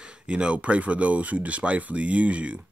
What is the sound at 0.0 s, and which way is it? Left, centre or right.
Speech, centre.